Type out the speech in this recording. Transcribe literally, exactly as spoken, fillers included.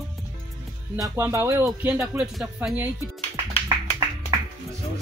Na kwamba wewe ukienda kule tutakufanyia hiki.